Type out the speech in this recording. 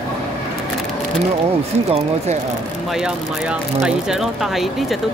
係咪我頭先講嗰隻啊？唔係啊，唔係啊，唔係。第二隻咯，但係呢隻都。